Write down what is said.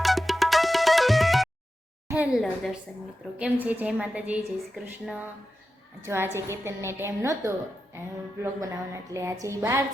Hello દર્શક મિત્રો, કેમ છે? જય માતાજી, જય શ્રી કૃષ્ણ. જો આજે કેતનને ટાઈમ નહોતો બ્લોગ બનાવવાનો, એટલે આજે એ બહાર.